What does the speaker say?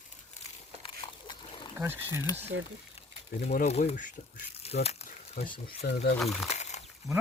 Kaç kişiyiz biz? Benim ona koy 3, 3, 4, kaç, 3 tane daha koyacağım.